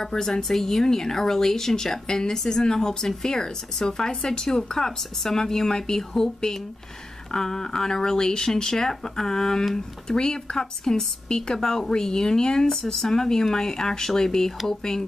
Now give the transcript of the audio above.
Represents a union, a relationship, and this is in the hopes and fears. So if I said Two of Cups, some of you might be hoping on a relationship. Three of Cups can speak about reunions, so some of you might actually be hoping